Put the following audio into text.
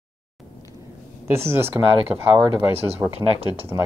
This is a schematic of how our devices were connected to the